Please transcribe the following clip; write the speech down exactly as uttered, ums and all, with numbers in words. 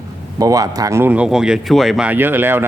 เพราะว่าทางนู้นเขาคงจะช่วยมาเยอะแล้วนะ